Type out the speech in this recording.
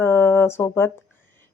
सोबत.